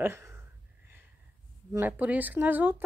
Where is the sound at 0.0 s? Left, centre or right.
Right.